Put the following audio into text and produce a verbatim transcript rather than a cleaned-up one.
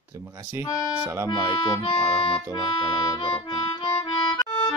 Terima kasih. Assalamualaikum warahmatullahi wabarakatuh.